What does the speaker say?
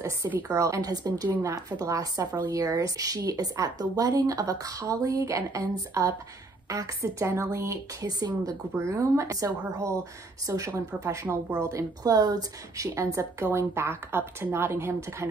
A city girl, and has been doing that for the last several years. She is at the wedding of a colleague and ends up accidentally kissing the groom. So her whole social and professional world implodes. She ends up going back up to Nottingham to kind